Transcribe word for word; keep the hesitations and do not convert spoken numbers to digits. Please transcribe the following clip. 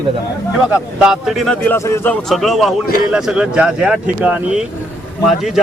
हे बघा, तातडीनं दिलासा द्यायचा, सगळं वाहून गेलेलं आहे सगळं. ज्या ज्या ठिकाणी माझी ज्या.